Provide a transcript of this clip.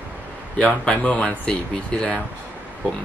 ย้อนไปเมื่อประมาณ 4 ปีที่แล้ว ผม